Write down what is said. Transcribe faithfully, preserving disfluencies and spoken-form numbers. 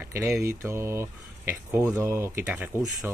Crédito, escudo, quita recursos.